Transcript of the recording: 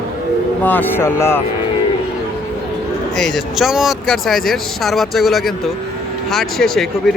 মাশাআল্লাহ, এই যে চমৎকার সাইজের ষাঁড় বাচ্চাগুলো কিন্তু হাট শেষে খুবই।